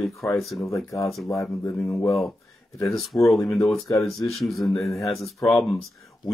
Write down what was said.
Christ and know that God's alive and living and well. And that this world, even though it's got its issues and has its problems, we